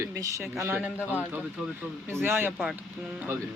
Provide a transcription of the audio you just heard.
Bişek. Anneannemde vardı. Tabii. Biz yağ yapardık bununla. Tabii.